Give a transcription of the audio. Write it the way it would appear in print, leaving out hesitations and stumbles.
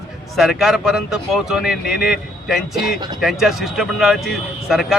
सरकारपर्यंत पोहोचवणे, नेणे, त्यांच्या शिष्टमंडळाची सरकार.